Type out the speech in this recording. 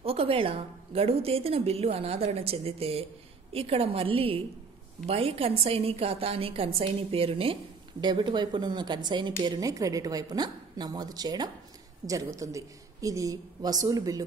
ఒకవేళ గడువు తేదీన బిల్లు అనాదరణ చెందితే ఇక్కడ మళ్ళీ బై కన్సైనీ ఖాతా అని కన్సైనీ పేరునే డెబిట్ వైపున ఉన్న కన్సైనీ పేరునే క్రెడిట్ వైపున నమోదు చేయడం జరుగుతుంది. ఇది వసూలు బిల్లు.